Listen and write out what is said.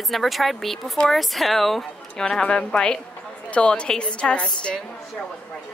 Never tried beet before, so you want to have a bite? It's a little taste test.